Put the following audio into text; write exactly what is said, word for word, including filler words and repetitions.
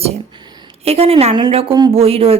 এখানে নানান রকম বই রয়েছে।